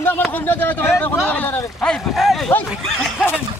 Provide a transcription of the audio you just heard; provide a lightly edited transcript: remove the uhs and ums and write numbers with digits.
আমার কইনা দেখাইতে পারবে, কইনা দেখাইতে পারবে। এই, এই।